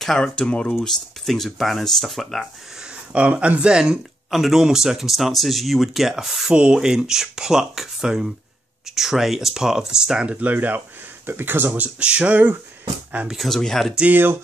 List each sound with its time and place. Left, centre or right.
0.0 s speech: centre
0.4 s speech: centre
0.7 s speech: centre
2.8 s speech: centre
4.3 s speech: centre
10.2 s speech: right
12.0 s speech: centre
13.3 s speech: centre